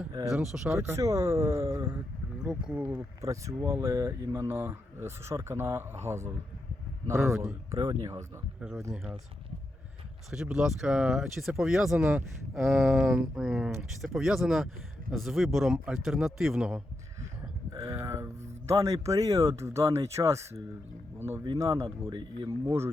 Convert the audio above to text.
До Зерносушарка? цього року працювали іменно сушарка на газову. На Природній. газовий, природній газ, да. Природній газ. Скажіть, будь ласка, чи це пов'язано з вибором альтернативного? В даний період, в даний час, воно війна на дворі і можуть.